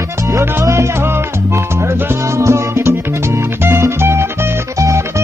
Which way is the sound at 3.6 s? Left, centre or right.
Right.